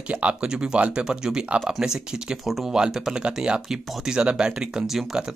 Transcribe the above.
कि आपका जो भी वॉलपेपर, जो भी आप अपने से खींच के फोटो वो वॉलपेपर लगाते हैं, आपकी बहुत ही ज़्यादा बैटरी कंज्यूम करता है।